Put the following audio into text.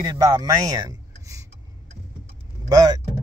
By man. But